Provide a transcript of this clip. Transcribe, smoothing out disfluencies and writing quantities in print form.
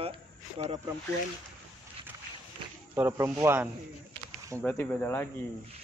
Suara perempuan. Suara perempuan. Iya. Oh, berarti beda lagi.